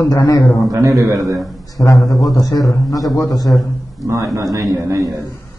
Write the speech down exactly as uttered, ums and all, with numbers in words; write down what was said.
Contra negro. Contra negro y verde. Es que claro, no te puedo toser, no te puedo toser. No hay, no, no hay nivel, no hay nivel.